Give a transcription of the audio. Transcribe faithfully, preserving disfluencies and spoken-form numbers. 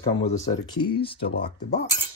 Come with a set of keys to lock the box.